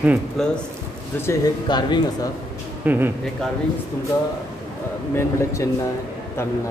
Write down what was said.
Plus जशें हे carving आसा, हे कार्विंग्स तुमकां मेन म्हणल्यार चेन्नय, तामिळनाडू.